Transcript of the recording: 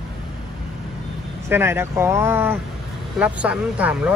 Xe này đã có lắp sẵn thảm lót.